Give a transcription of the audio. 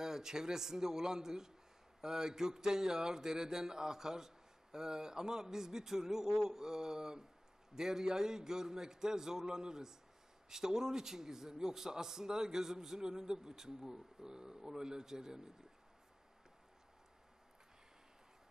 Çevresinde olandır. Gökten yağar, dereden akar. Ama biz bir türlü o deryayı görmekte zorlanırız. İşte onun için gizem. Yoksa aslında gözümüzün önünde bütün bu olaylar cereyan ediyor.